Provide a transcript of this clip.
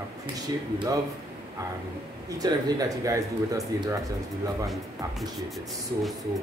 Appreciate, we love each and everything that you guys do with us, the interactions, we love and appreciate it so, so